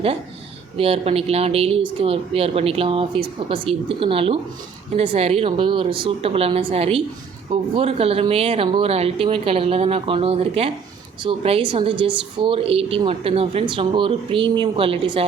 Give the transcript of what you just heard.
இதை வியர் பண்ணிக்கலாம். டெய்லி யூஸ்க்கு வியர் பண்ணிக்கலாம். ஆஃபீஸ் பர்பஸ் எதுக்குனாலும் இந்த saree ரொம்பவே ஒரு சூட்டபுளான saree. ஒவ்வொரு கலருமே ரொம்ப ஒரு அல்டிமேட் கலரில் தான் நான் கொண்டு வந்திருக்கேன். ஸோ ப்ரைஸ் வந்து ஜஸ்ட் 480 மட்டும்தான் ஃப்ரெண்ட்ஸ். ரொம்ப ஒரு ப்ரீமியம் குவாலிட்டி.